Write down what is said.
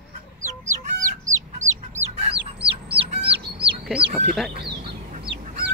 Okay, pop you back.